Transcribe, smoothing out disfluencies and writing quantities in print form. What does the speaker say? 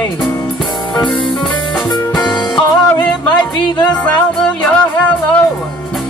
Or it might be the sound of your hello.